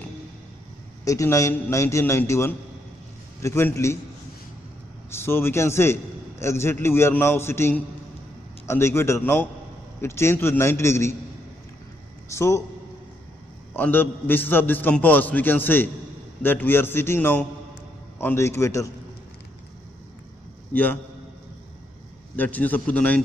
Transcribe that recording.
89, 90 and 91 frequently. So we can say exactly we are now sitting on the equator. Now it changed to 90 degree. So on the basis of this compass we can say that we are sitting now on the equator. Yeah, that changes up to the 90.